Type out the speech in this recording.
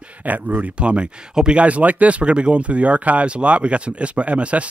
at Rudy Plumbing. Hope you guys like this. We're going to be going through the archives a lot. We got some ISMA MSS.